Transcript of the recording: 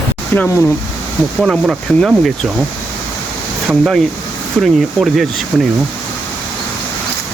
이 나무는 뭐 뽀나무나 팽나무겠죠. 상당히 수령이 오래되었지 싶으네요.